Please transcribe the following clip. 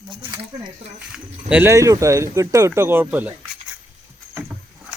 എല്ലാത്തിലും ഇട്ടോ, കിട്ടോ കിട്ടോ, കുഴപ്പമില്ല.